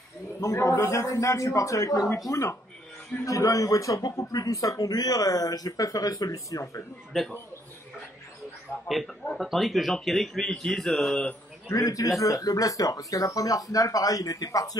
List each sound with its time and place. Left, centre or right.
0.4 s a man's voice: left
7.1 s speech: centre
8.8 s speech: centre
11.7 s speech: left